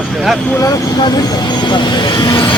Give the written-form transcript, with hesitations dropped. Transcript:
হ্যাঁ, ফুল।